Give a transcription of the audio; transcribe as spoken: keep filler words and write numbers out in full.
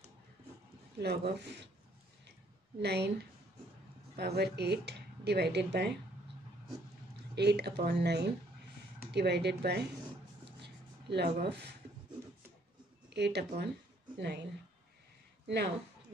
Log of nine power eight divided by eight upon nine divided by log of eight upon nine. Now.